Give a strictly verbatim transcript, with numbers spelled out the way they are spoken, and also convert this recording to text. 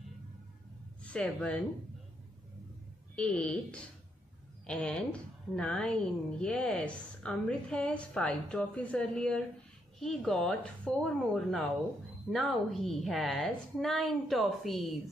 seven, eight and nine. Yes, Amrit has five toffees earlier. He got four more now. Now he has nine toffees.